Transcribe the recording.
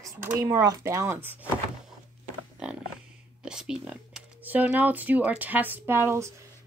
It's way more off balance than the speed mode. So now let's do our test battles.